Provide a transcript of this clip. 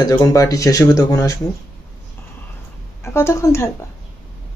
যখন পার্টি শেষ হবে তখন আসবো। আর কতক্ষণ থাকবা?